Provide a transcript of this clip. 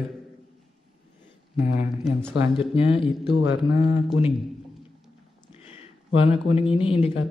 Nah, yang selanjutnya itu warna kuning. Warna kuning ini indikator.